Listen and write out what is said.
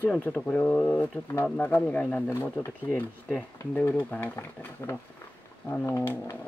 ちろんちょっとこれをちょっと中身がいいなんで、もうちょっと綺麗にして、で売ろうかなと思ってるんだけど、